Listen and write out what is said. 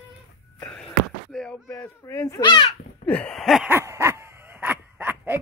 Little best friend. So.